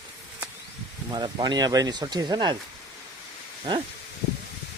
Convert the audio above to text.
મારા પાણિયાભાઈની સઠ્ઠી છે ને આજ, હે?